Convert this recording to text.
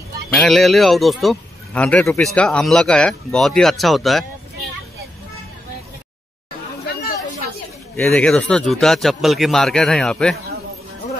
मैंने ले लिया हूँ दोस्तों, 100 रुपीज़ का आंवला का है, बहुत ही अच्छा होता है। ये देखिए दोस्तों, जूता चप्पल की मार्केट है यहाँ पे।